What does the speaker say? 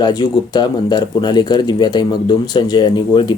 Rajiv Gupta, Mandar Punalekar, दिव्याताई Magdum, Sanjay अनिगोळ.